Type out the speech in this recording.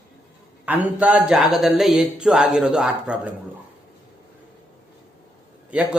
ಅಂಥ ಜಾಗದಲ್ಲೇ ಹೆಚ್ಚು ಆಗಿರೋದು ಹಾರ್ಟ್ ಪ್ರಾಬ್ಲಮ್ಗಳು. ಯಾಕೆ?